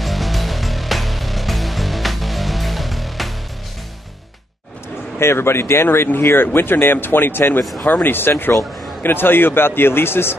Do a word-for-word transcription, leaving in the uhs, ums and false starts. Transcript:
Hey everybody, Dan Radin here at Winter NAMM twenty ten with Harmony Central. I'm going to tell you about the Alesis.